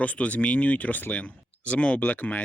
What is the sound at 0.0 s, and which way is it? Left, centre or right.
Speech, left.